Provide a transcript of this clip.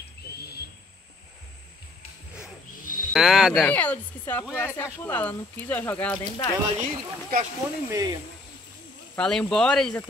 Nada. Ela disse que se ela pulasse, ia pular. Ela não quis, eu ia jogar ela dentro da água. Ela ali, cascona e meia. Falei, embora, Elisa, tu.